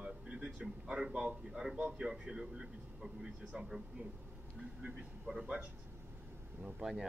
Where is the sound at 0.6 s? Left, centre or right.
Centre.